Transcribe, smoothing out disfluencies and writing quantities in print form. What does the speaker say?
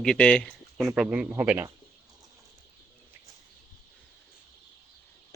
মুরগিতে কোনো প্রবলেম হবে না।